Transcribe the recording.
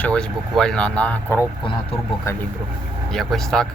Ось буквально на коробку на турбокалібру. Якось так.